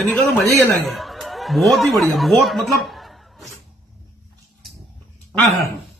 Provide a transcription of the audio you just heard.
का तो मजा ही अलग है, बहुत ही बढ़िया, बहुत मतलब।